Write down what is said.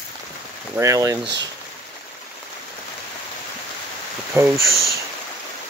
The railings, the posts.